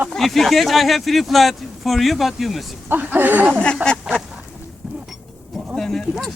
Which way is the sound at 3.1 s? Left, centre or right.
Right.